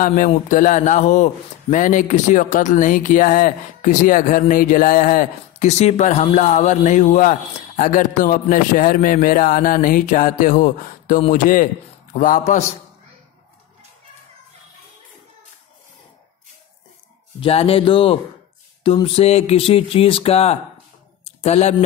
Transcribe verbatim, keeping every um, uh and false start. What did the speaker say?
में मुब्तला ना हो। मैंने किसी को कत्ल नहीं किया है, किसी का घर नहीं जलाया है, किसी पर हमला आवर नहीं हुआ। अगर तुम अपने शहर में मेरा आना नहीं चाहते हो तो मुझे वापस जाने दो, तुमसे किसी चीज़ का तलब।